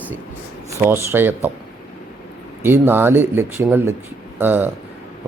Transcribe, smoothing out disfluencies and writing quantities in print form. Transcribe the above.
സ്വാശ്രയത്വം. ഈ നാല് ലക്ഷ്യങ്ങൾ.